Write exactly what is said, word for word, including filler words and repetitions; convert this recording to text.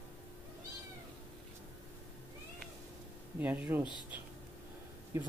E ajusto. E